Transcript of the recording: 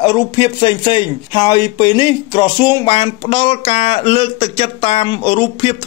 រូបភាពផ្សេងៗ ហើយពេលនេះក្រសួងបានផ្ដល់ការលើកទឹកចិត្តតាមរូបភាព។